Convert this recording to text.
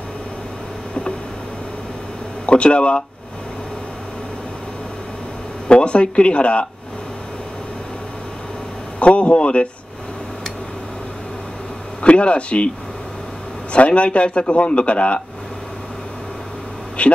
こちらは防災栗原広報です。栗原市災害対策本部から避難。